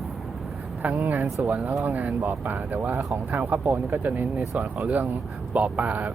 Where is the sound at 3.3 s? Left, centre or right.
Right.